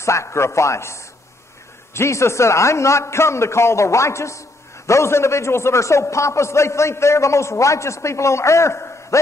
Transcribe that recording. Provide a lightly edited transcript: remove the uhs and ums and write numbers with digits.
Sacrifice. Jesus said, I'm not come to call the righteous. Those individuals that are so pompous, they think they're the most righteous people on earth. They